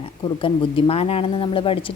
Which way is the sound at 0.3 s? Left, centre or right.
Left.